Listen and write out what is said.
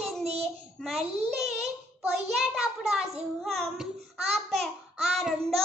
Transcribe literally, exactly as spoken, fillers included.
వెళ్ళింది. మళ్ళీ పోయేటప్పుడు ఆ సింహం ఆ పె ఆ రెండో.